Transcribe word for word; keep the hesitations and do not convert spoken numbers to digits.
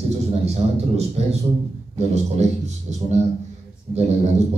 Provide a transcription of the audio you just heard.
Institucionalizado entre los pensum de los colegios. Es una de las grandes.